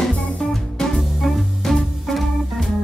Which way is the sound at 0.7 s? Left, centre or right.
Centre.